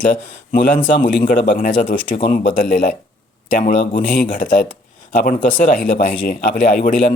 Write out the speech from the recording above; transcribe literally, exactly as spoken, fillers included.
मुलांचा मुलींकडे बघण्याचा दृष्टिकोन बदललेला आहे. त्यामुळं गुन्हेही घडत आहेत. आपण कसं राहिलं पाहिजे, आपल्या आईवडिलांना.